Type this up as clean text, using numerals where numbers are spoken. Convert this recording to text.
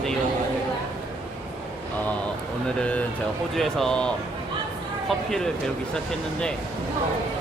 안녕하세요. 오늘은 제가 호주에서 커피를 배우기 시작했는데.